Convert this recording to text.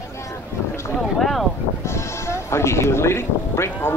Oh, wow. Hoki Hewitt leading, Brett on.